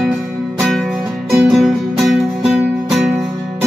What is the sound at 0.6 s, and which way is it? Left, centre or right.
Music, centre.